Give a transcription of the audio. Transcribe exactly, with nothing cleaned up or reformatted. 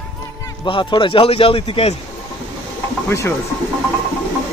بہٕ ہاو تھوڑا جلدی جلدی تِکیٛازِ وٕچھِو حظ۔